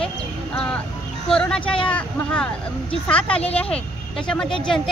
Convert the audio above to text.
कोरोनाच्या या जी साथ आलेली आहे त्याच्यामध्ये जनते.